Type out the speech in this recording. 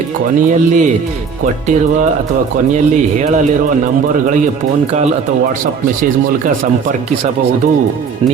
ಕೊನೆಯಲ್ಲಿ ಕೊಟ್ಟಿರುವ ಅಥವಾ ಕೊನೆಯಲ್ಲಿ ಹೇಳಲಿರುವ ನಂಬರ್ಗಳಿಗೆ ಫೋನ್ ಕಾಲ್ ಅಥವಾ ವಾಟ್ಸಪ್ ಮೆಸೇಜ್ ಮೂಲಕ ಸಂಪರ್ಕಿಸಬಹುದು.